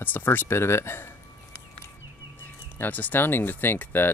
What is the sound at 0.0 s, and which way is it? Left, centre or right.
Speech, left.